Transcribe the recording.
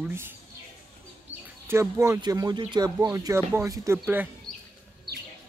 Lui. Tu es bon, tu es mon Dieu, tu es bon, tu es bon, s'il te plaît.